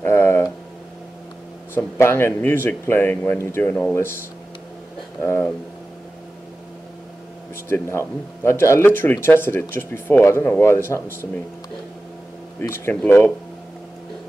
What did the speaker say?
Some banging music playing when you're doing all this, which didn't happen. I literally tested it just before. I don't know why this happens to me. These can blow up.